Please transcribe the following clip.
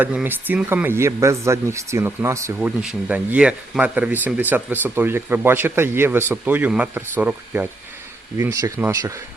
Задніми стінками, є без задніх стінок на сьогоднішній день. Є 1,80 м висотою, як ви бачите, є висотою 1,45 м. В інших наших.